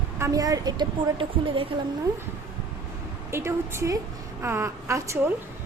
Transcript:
আমি আর এটা পুরোটা খুলে দেখালাম না। এটা হচ্ছে আঁচল।